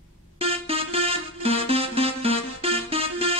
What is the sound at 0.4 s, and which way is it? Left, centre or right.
Music, centre.